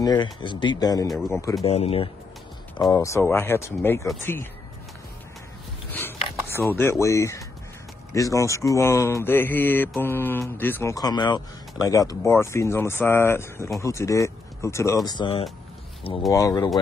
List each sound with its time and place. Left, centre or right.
0.0 s speech: centre
1.0 s speech: centre
1.6 s speech: left
5.9 s a sound: centre
8.1 s speech: centre